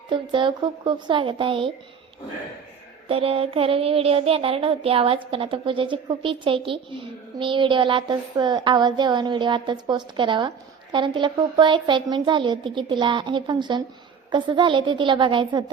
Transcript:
तुमचं खूप खूप स्वागत आहे. तर खरं मी व्हिडिओ देणार नव्हती आवाज, पण आता पूजाची खूप इच्छा आहे की मी व्हिडिओला आताच आवाज द्यावा आणि व्हिडिओ आताच पोस्ट करावा, कारण तिला खूप एक्साइटमेंट झाली होती की तिला हे फंक्शन कसं झालं ते तिला बघायचं होतं.